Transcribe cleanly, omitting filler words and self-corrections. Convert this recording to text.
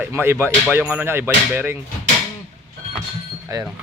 Iba yung ano niya, iba yung bearing. Ayan oh.